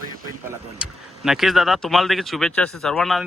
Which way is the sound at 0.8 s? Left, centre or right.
Centre.